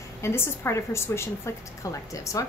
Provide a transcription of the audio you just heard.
And this is part of her Swish and Flick collective. So I'm